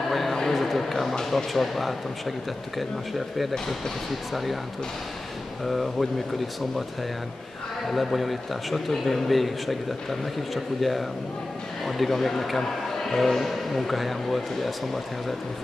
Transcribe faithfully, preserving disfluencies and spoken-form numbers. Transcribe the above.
Én a vezetőkkel már kapcsolatba álltam, segítettük egymást, illetve érdeklődtek a futsal iránt, hogy hogy működik Szombathelyen, lebonyolítás, satöbbi. Én végig segítettem nekik, csak ugye addig, amíg nekem munkahelyem volt ugye Szombathelyen az egyetemi.